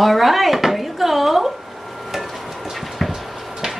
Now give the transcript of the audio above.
All right, there you go.